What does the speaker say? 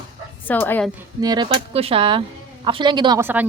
So, ayan, nirepot ko siya. Actually, ang ginawa ko sa kanya,